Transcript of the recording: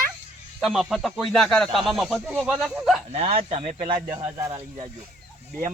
તો મફત તો કોઈ ના કરે, તમારે મફત નું મફત નાખું? ના, તમે પેલા 10,000 આલી જાજો બે.